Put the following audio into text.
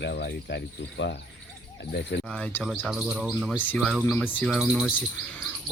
વાળી તારી કૃપા, આ દર્શન. ચલો ચાલુ કરો. ઓમ નમઃ શિવાય, ઓમ નમઃ શિવાય, ઓમ નમઃ શિવાય.